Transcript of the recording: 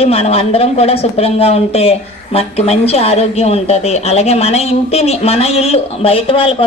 మనం అందరం కూడా శుభ్రంగా ఉంటే మనకి మంచి ఆరోగ్యం ఉంటుంది. అలాగే మన ఇంటిని, మన ఇల్లు బయట వాళ్ళ.